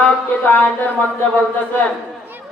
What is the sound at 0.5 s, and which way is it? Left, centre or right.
Mantra, left.